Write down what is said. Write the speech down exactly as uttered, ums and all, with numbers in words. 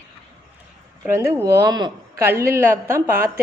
அப்புறம் வந்து ஓமம், கல் இல்லாத தான் பார்த்து.